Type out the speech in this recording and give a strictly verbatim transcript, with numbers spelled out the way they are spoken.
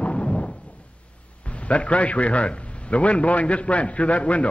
That crash we heard. The wind blowing this branch through that window.